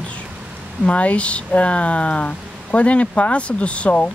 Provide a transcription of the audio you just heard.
Mas quando ele passa do Sol,